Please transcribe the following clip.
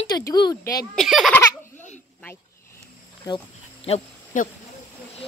To do dead. Bye. Nope. Nope. Nope.